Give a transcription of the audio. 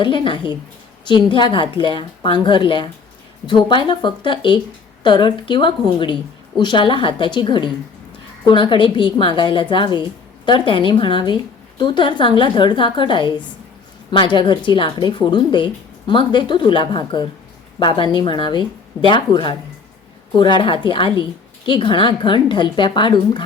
नाहीत. चिंध्या घातल्या, पांघरल्या. झोपायला फक्त एक तरट किंवा घोंगडी, उशाला हाताची घडी. कुणाकडे भीक मागायला जावे तर त्याने म्हणावे, तू तर चांगला धडधाकट आहेस, माझ्या घरची लाकडे फोडून दे, मग देतो तुला भाकर. बाबांनी म्हणावे, द्या कुऱ्हाड. कुऱ्हाड हाती आली की घणाघण ढलप्या पाडून.